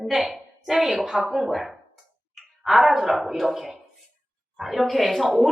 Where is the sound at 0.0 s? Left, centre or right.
Centre.